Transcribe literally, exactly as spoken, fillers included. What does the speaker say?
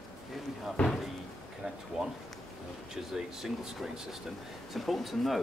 Here we have the Connect one, which is a single screen system. It's important to know